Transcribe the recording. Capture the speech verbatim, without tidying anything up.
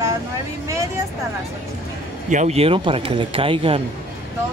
Las nueve y media hasta las ocho y media. Ya oyeron para que le caigan.